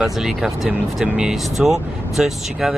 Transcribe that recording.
Bazylika w tym miejscu. Co jest ciekawe,